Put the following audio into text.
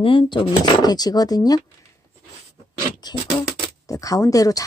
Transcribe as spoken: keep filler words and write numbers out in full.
좀 익숙해지거든요. 이렇게 하고 가운데로.